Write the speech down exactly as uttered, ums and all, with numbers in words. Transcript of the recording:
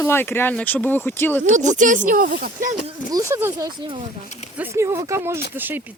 Лайк, реально, якщо б ви хотіли таку Ну, до цього ігру. сніговика. Лише до цього сніговика. За сніговика можете ще й.